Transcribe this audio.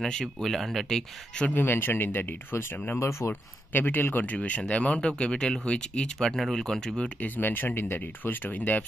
Partnership will undertake should be mentioned in the deed. Full stop. Number 4, capital contribution. The amount of capital which each partner will contribute is mentioned in the deed. Full stop. In the